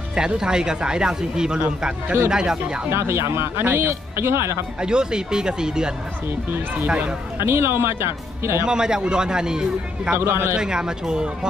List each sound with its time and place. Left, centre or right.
0.1 s speech: centre
2.9 s speech: right
3.6 s speech: right
4.8 s speech: centre
7.3 s speech: right
8.6 s speech: centre
10.1 s speech: right
10.6 s speech: centre